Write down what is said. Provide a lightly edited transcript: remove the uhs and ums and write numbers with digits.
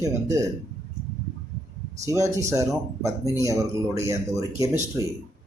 வந்து சிவாஜி சாரும் பத்மினி அவர்களுடைய அந்த ஒரு கெமிஸ்ட்ரி.